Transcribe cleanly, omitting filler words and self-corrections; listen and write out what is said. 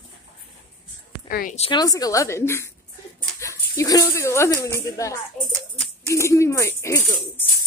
Alright, she kind of looks like 11. You kind of look like 11 when you did that. You give me my Eggos.